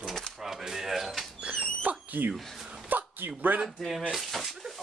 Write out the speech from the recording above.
Little crybaby ass. Fuck you. Fuck you, Brennan. God damn it.